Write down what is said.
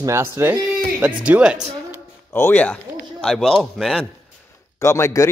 Mass today. Let's do it. Oh yeah, I will, man. Got my goodie.